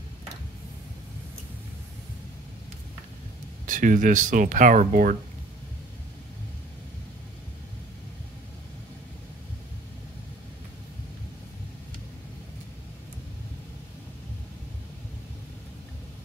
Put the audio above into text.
to this little power board.